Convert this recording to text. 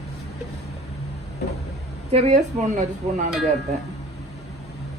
ചെറിയ സ്പൂണിന് ഒരു സ്പൂണാണ് ചേർത്തത്.